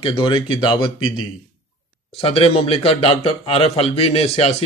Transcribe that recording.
के दौरे की दावत भी दी। सदर ममलिकत डॉक्टर आरिफ अलवी ने सियासी।